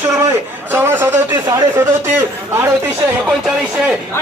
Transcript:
रुपये, 37.25, 37.5, 3800, 3900.